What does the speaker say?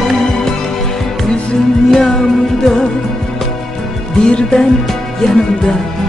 Yüzüm yağmurda, bir ben yanımda.